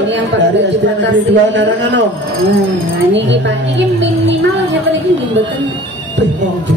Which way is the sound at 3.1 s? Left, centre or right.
Right.